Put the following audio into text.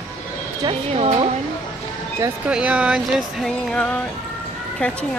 Jesco. Jesco Eon just hanging out, catching